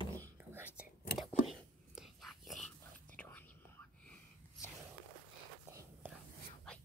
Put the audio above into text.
You can't close the door. Yeah, you can't close the door anymore. So, like.